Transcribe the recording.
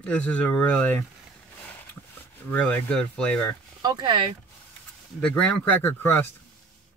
This is a really, really good flavor. Okay. The graham cracker crust.